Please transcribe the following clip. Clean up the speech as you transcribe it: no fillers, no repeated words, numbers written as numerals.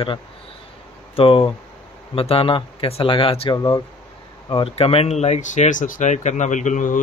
तो बताना कैसा लगा आज का व्लॉग, और comment, like, share, subscribe करना बिल्कुल।